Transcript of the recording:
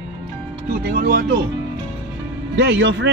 Tu tengok luar tu. There your friend.